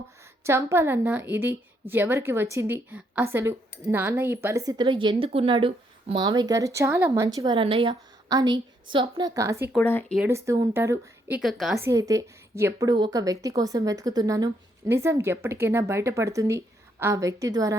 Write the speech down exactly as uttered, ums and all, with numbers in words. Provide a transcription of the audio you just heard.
చంపాలన్న ఇది ఎవరికి వచ్చింది? అసలు నాన్న ఈ పరిస్థితిలో ఎందుకున్నాడు? మావయ్య గారు చాలా మంచివారు అన్నయ్య అని స్వప్న కాశీ కూడా ఏడుస్తూ ఉంటారు. ఇక కాశీ అయితే ఎప్పుడు ఒక వ్యక్తి కోసం వెతుకుతున్నాను, నిజం ఎప్పటికైనా బయటపడుతుంది, ఆ వ్యక్తి ద్వారా.